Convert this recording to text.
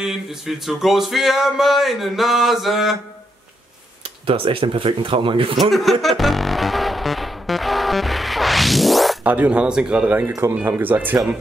Ist viel zu groß für meine Nase. Du hast echt den perfekten Traummann gefunden. Adi und Hanna sind gerade reingekommen und haben gesagt, sie haben